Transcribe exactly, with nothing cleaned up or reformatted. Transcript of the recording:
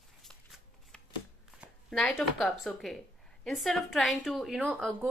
Knight of Cups, okay. Instead of trying to, you know, uh, go